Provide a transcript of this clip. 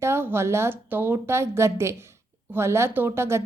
ಹೊಲ, ತೋಟ, ಗದ್ದೆ. ಹೊಲ, ತೋಟ, ಗದ್ದೆ.